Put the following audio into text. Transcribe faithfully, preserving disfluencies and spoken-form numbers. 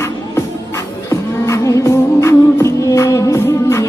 海无边。